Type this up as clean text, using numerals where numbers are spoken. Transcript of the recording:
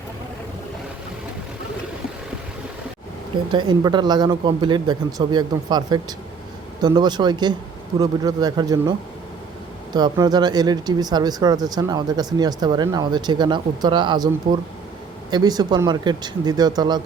এটা ইনভার্টার লাগানো কমপ্লিট, দেখেন ছবি একদম পারফেক্ট। ধন্যবাদ সবাইকে পুরো ভিডিওটা দেখার জন্য। তো আপনারা যারা LED TV service করাতে চান আমাদের কাছে নিয়ে আসতে পারেন। আমাদের ঠিকানা Uttara Azampur AB super market, দ্বিতীয় তলা।